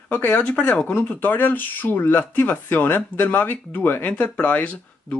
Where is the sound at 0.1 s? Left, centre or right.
Left.